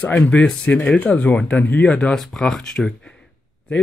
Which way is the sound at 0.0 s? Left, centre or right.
Left.